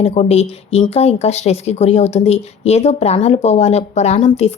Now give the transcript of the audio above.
అనుకోండి, ఇంకా ఇంకా స్ట్రెస్కి గురి అవుతుంది. ఏదో ప్రాణాలు పోవాలి, ప్రాణం.